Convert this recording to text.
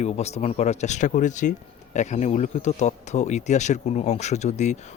উপস্থাপন করার চেষ্টা করেছি। এখানে উল্লেখিত তথ্য ইতিহাসের কোনো অংশ যদি